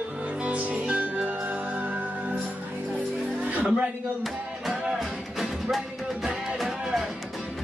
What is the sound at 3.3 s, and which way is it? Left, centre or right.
Music, right.